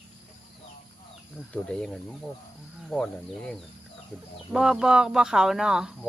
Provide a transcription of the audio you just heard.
มันตัวใดยังไง บ่นั่นนี่ยังไง บ่เข้าเนาะ บ